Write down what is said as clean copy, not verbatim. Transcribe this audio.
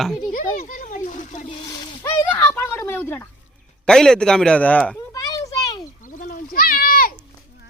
கையில் எடுத்து காமிடாதா.